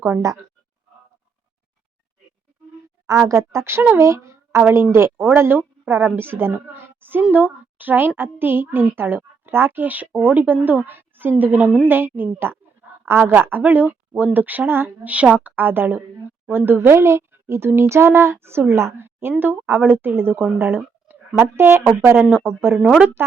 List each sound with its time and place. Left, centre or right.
3.2 s a child's voice: right
15.0 s a woman's voice: right
17.0 s a child's voice: right